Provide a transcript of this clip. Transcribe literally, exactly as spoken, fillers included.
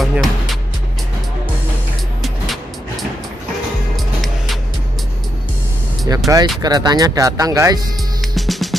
Ya guys, keretanya datang guys.